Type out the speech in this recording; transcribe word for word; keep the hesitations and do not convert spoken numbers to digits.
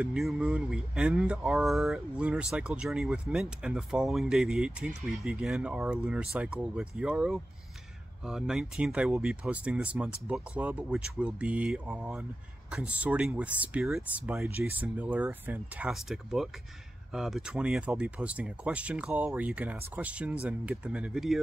The new moon, we end our lunar cycle journey with mint, and the following day, the eighteenth, we begin our lunar cycle with yarrow. Uh, nineteenth, I will be posting this month's book club, which will be on Consorting with Spirits by Jason Miller. Fantastic book. Uh, the twentieth, I'll be posting a question call where you can ask questions and get them in a video.